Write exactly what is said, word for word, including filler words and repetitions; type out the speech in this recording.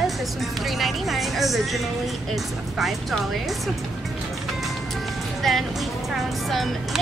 This one's three ninety-nine. Originally it's five dollars. Then we found some.